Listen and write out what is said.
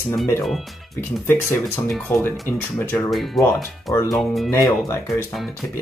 In the middle, we can fix it with something called an intramedullary rod or a long nail that goes down the tibia.